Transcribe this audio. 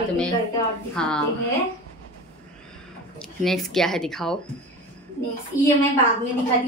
में। करके और दिखाते हैं। नेक्स्ट क्या है, दिखाओ। नेक्स्ट ये मैं बाद में दिखाती।